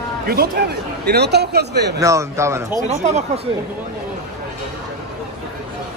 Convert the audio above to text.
You don't have. Ele não tava com as veias, velho. Não, não tava não. Você não tava com as veias.